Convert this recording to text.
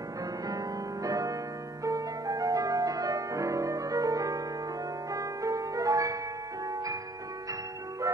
(no speech)